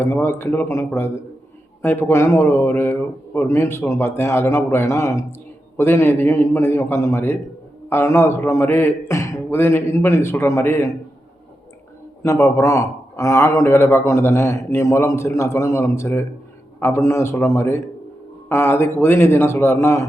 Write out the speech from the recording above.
இந்த மாதிரி கிண்டல் பண்ணக்கூடாது. நான் இப்போ கொஞ்ச நேரம் ஒரு ஒரு ஒரு மீம்ஸ் ஒன்று பார்த்தேன். அதில் என்ன போடுவாங்கன்னா, உதயநிதியும் இன்பநிதியும் உட்காந்த மாதிரி, அதில் என்ன சொல்கிற மாதிரி, இன்பநிதி சொல்கிற மாதிரி, என்ன பார்க்க போகிறோம், ஆக வேண்டிய வேலையை பார்க்க வேண்டியது தானே, நீ முதலமைச்சர் நான் துணை முதலமைச்சர் அப்படின்னு சொல்கிற மாதிரி. அதுக்கு உதயநிதி என்ன சொல்கிறாருன்னா,